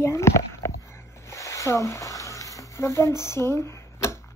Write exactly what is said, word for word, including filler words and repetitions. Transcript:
So, what I've been seeing.